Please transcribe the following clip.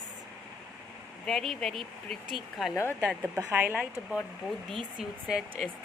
Very, very pretty color. That the highlight about both these suit set is